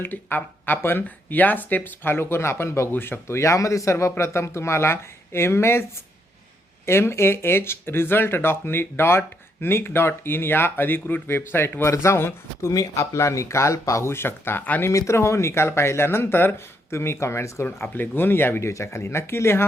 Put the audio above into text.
आपण या steps follow करून आपण बघू शकतो. यामध्ये सर्वप्रथम तुम्हाला mahresult.nic.in या अधिकृत वेबसाईटवर जाऊन तुम्ही आपला निकाल पाहू शकता. आणि मित्र हो, निकाल पाहिल्यानंतर तुम्ही कमेंट्स करून आपले गुण या व्हिडिओच्या खाली नक्की लिहा.